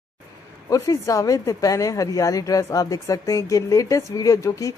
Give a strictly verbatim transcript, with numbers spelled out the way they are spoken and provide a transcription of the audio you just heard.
उर्फी जावेद ने पहने हरियाली ड्रेस। आप देख सकते हैं ये लेटेस्ट वीडियो जो कि।